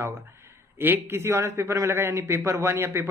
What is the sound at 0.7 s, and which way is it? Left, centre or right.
A man's voice, right.